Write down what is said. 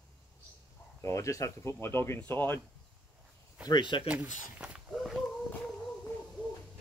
So I just have to put my dog inside. 3 seconds.